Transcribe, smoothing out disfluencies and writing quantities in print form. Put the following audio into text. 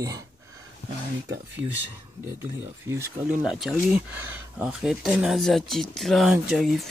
Dekat fuse. Dia tulis kat fuse. Kalau nak cari kereta Naza Citra, cari.